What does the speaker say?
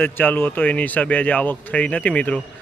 ચાલુ હતો, એની હિસાબે આજે આવક થઈ નથી મિત્રો.